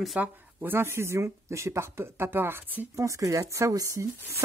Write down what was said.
Comme ça, aux infusions de chez Paper Arty. Je pense qu'il y a de ça aussi.